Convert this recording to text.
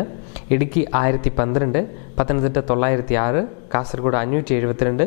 Idukki 1012, Pathanamthitta 906, Kasaragod 572.